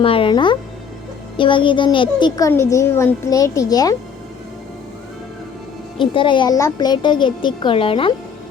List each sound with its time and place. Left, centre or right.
0.0 s speech: left
6.0 s speech: centre